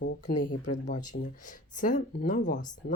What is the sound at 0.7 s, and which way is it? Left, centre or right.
Speech, left.